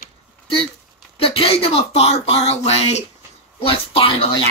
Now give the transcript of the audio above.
The kingdom of Far, Far Away was finally